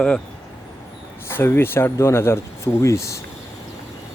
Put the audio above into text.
26/8/2024.